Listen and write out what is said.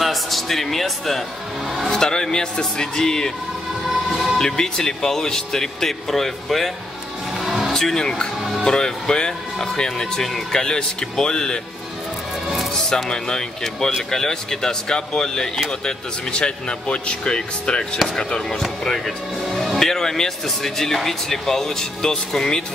У нас 4 места. Второе место среди любителей получит Riptape Pro FB, тюнинг Pro FB, охуенный тюнинг, колесики Болли, самые новенькие Болли колесики, доска Болли и вот эта замечательная бочка X-Track, через которую можно прыгать. Первое место среди любителей получит доску MIT.